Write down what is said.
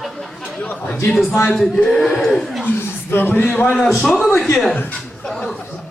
А діти, знаєте, Марія Іванівна, що це таке?